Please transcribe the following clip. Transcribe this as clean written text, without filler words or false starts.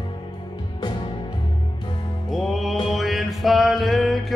Oh, il fallait que